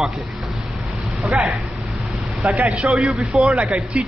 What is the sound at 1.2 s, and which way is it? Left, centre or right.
Speech, centre.